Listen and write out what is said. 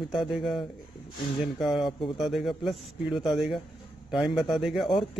बता देगा, इंजन का आपको बता देगा, प्लस स्पीड बता देगा, टाइम बता देगा और।